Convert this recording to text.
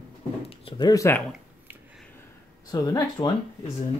So there's that one. So the next one is an